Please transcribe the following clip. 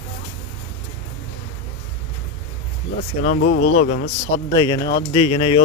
Xullas kalom, bu vlogimiz soddagina, oddiygina yo'l.